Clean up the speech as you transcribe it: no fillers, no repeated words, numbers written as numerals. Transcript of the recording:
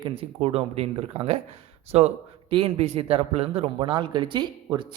Vacancy கூடும் அப்படின்னு இருக்காங்க. ஸோ டிஎன்பிஎஸ்சி தரப்புலேருந்து ரொம்ப நாள் கழித்து ஒரு